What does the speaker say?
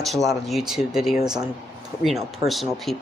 A lot of YouTube videos on, personal people.